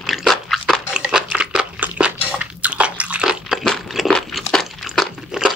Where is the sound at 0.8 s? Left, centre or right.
Right.